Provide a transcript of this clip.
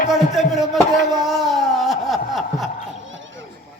படைச்ச பிரம்மதேவா.